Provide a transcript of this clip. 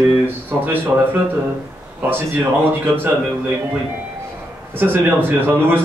Centré sur la flotte. Enfin, c'est vraiment dit comme ça, mais vous avez compris. Et ça c'est bien parce que c'est un nouveau.